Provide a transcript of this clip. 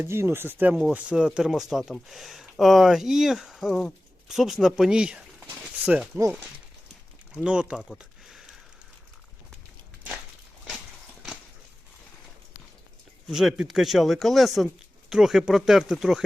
Надійну систему з термостатом. І, собственно, по ній все. Ну, отак от. Вже підкачали колеса, трохи протерти, трохи.